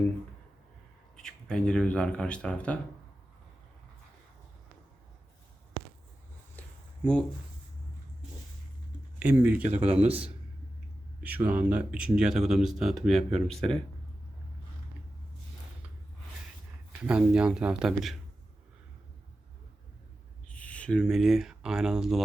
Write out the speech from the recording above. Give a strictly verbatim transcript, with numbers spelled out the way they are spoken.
Küçük bir penceremiz var karşı tarafta. Bu en büyük yatak odamız. Şu anda üçüncü yatak odamızı tanıtımını yapıyorum sizlere. Hemen yan tarafta bir sürmeli aynalı dolap.